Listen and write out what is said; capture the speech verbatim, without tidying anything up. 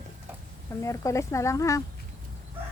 Sa Miyerkules na lang ha.